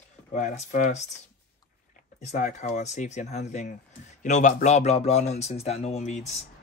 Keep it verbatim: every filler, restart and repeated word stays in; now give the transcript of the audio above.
Right, that's first. It's like how our safety and handling, you know, that blah, blah, blah nonsense that no one reads.